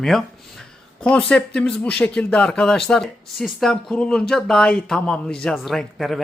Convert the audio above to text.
Konseptimiz bu şekilde arkadaşlar. Sistem kurulunca daha iyi tamamlayacağız renkleri.